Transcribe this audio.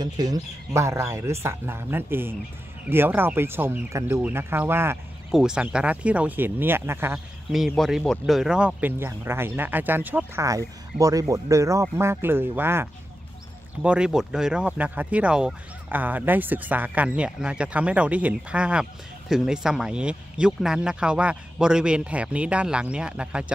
จนถึงบารายหรือสระน้ำนั่นเอง เดี๋ยวเราไปชมกันดูนะคะว่ากู่สันตรัตที่เราเห็นเนี่ยนะคะ มีบริบทโดยรอบเป็นอย่างไรนะ อาจารย์ชอบถ่ายบริบทโดยรอบมากเลยว่า บริบทโดยรอบนะคะที่เรา ได้ศึกษากันเนี่ยนะจะทำให้เราได้เห็นภาพถึงในสมัยยุคนั้นนะคะว่าบริเวณแถบนี้ด้านหลังเนี่ยนะคะจะ